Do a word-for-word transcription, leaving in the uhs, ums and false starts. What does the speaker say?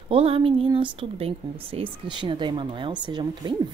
Olá meninas, tudo bem com vocês? Cristina da Emanuel, seja muito bem-vinda.